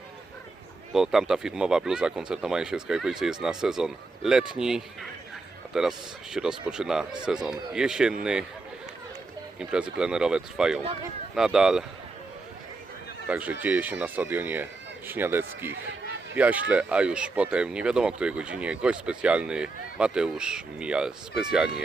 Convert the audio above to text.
Bo tamta firmowa bluza Koncertomanii Sielska Okolice jest na sezon letni, a teraz się rozpoczyna sezon jesienny. Imprezy plenerowe trwają nadal. Także dzieje się na stadionie Śniadeckich w Jaśle, a już potem nie wiadomo której godzinie gość specjalny Mateusz Mijal specjalnie.